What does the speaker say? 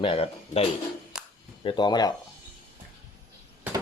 แม่ก็ได้ ใบตองมาแล้ว